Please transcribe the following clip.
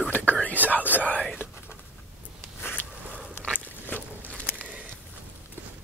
2 degrees outside.